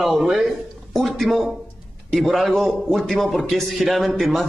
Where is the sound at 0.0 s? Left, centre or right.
Centre.